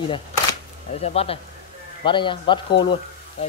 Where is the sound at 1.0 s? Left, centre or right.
Left.